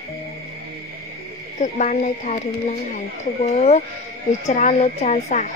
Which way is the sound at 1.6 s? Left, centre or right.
Left.